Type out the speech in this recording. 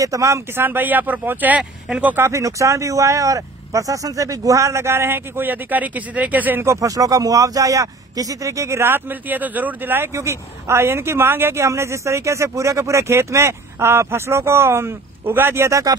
ये तमाम किसान भाई यहाँ पर पहुंचे हैं, इनको काफी नुकसान भी हुआ है और प्रशासन से भी गुहार लगा रहे हैं कि कोई अधिकारी किसी तरीके से इनको फसलों का मुआवजा या किसी तरीके की राहत मिलती है तो जरूर दिलाए, क्योंकि इनकी मांग है कि हमने जिस तरीके से पूरे के पूरे खेत में फसलों को उगा दिया था, काफी।